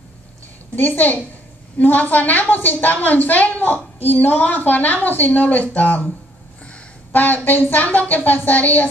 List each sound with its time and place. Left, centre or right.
0.7 s a woman's voice: left
7.1 s a woman's voice: left